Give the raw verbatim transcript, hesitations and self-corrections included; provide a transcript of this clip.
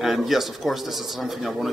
And yes, of course, this is something I wanted.